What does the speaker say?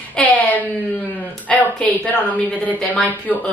È ok, però non mi vedrete mai più.